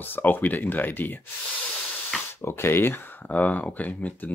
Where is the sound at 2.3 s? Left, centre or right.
Left.